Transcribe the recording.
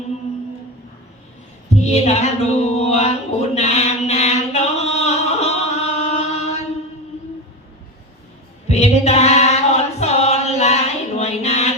ที่ทำหลวงขุนนางนางนอน เป็นตาอ่อนซอนหลายหน่วยงาน